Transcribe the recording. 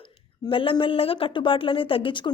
మెల్లమెల్లగా కట్టుబాట్లని తగ్గించుకుంటూ.